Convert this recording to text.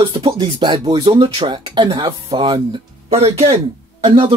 To put these bad boys on the track and have fun. But again, another